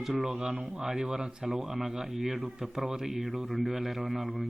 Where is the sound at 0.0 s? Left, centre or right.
Centre.